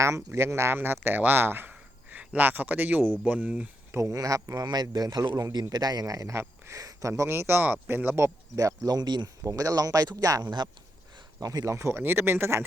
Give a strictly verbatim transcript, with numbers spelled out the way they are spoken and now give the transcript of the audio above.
ำเลี้ยงน้ำนะครับ แต่ว่า รากเขาก็จะอยู่บนถุงนะครับไม่เดินทะลุลงดินไปได้ยังไงนะครับ ส่วนพวกนี้ก็เป็นระบบแบบลงดิน ผมก็จะลองไปทุกอย่างนะครับ ลองผิดลองถูก อันนี้จะเป็นสถาน